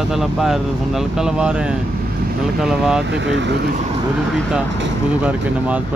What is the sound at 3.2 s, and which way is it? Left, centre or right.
Speech, right.